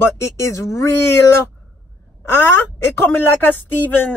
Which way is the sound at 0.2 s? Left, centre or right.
Left.